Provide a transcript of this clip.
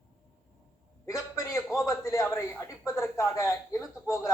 மிகப்பெரிய கோபத்திலே அவரை அடிப்பதற்காக இழுத்து போகிறார்.